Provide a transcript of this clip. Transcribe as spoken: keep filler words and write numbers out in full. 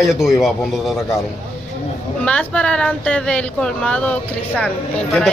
Calle tú ibas cuando te atracaron? Más para adelante del colmado Crisán.